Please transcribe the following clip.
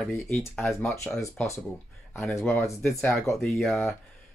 Eat as much as possible. And as well as I did say, I got the